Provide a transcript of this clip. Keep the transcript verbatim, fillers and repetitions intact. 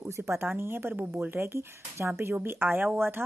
उसे पता नहीं है, पर वो बोल रहा है कि जहाँ पे जो भी आया हुआ था।